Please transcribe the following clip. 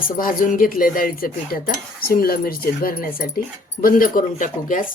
असं भाजून घेतलंय डाळीचं पीठ. आता शिमला मिरचीत भरण्यासाठी बंद करून टाकू गॅस.